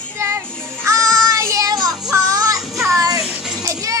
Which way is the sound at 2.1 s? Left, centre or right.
Right.